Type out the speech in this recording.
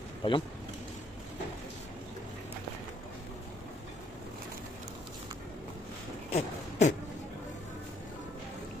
Пойдем.